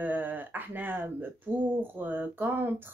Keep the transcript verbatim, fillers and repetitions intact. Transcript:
إحنا pour، contre.